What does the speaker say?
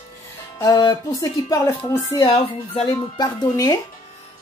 Pour ceux qui parlent français, hein, vous allez me pardonner.